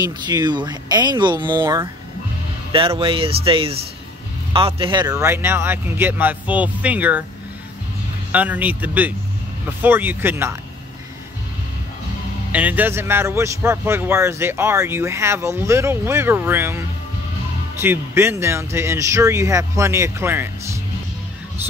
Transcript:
To angle more, that way it stays off the header. Right now I can get my full finger underneath the boot. Before you could not. And it doesn't matter which spark plug wires they are, you have a little wiggle room to bend them to ensure you have plenty of clearance.